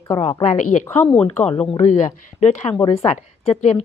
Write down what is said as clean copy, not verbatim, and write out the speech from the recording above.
กรอกรายละเอียดข้อมูลก่อนลงเรือ โดยทางบริษัทจะเตรียม